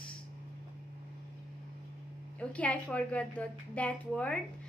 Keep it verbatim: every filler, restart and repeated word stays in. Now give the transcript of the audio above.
Okay, I forgot the, that word.